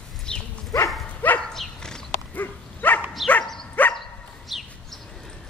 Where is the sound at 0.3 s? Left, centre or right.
Centre.